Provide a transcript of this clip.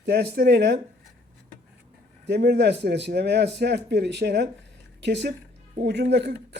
Testereyle, demir testeresiyle veya sert bir şeyle kesip bu ucundaki.